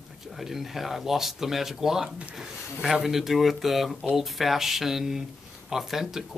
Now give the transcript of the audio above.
I lost the magic wand. Having to do it the old-fashioned, authentic